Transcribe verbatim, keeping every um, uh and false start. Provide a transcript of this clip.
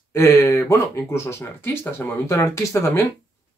Eh, bueno, incluso los anarquistas, el movimiento anarquista también.